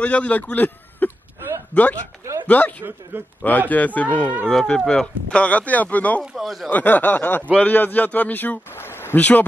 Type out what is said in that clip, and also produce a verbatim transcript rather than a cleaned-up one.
Regarde, il a coulé. Doc Doc. Ok, c'est bon, on a fait peur. T'as raté un peu, non? Bon, allez, vas-y, à toi, Michou. Michou, un peu.